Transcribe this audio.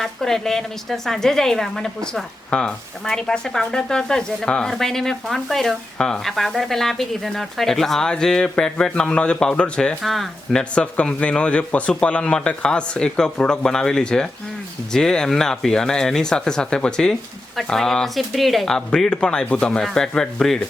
વાત કરો એટલે એને મિસ્ટર સાંજે જ આવ્યા મને પૂછવા. તો મારી પાસે પાવડર તો હતો જ, એટલે મનહરભાઈને મેં ફોન કર્યો. આ પાવડર પેલા આપી દીધો ને અઠવાડિયા એટલે આ જે પેટવેટ નામનો જે પાવડર છે, નેટસર્ફ કંપનીનો, જે પશુપાલન માટે ખાસ એક પ્રોડક્ટ બનાવેલી છે, જે એમને આપી અને એની સાથે સાથે પછી અઠવાડિયા પછી બ્રીડ. આ બ્રીડ પણ આપ્યું તમે, પેટવેટ બ્રીડ.